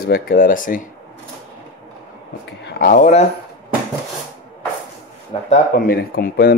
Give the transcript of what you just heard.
Va a quedar así. Okay. Ahora la tapa, miren, como pueden